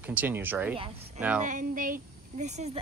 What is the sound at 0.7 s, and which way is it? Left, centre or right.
Speech, centre.